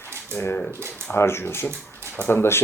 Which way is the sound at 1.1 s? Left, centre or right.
Left.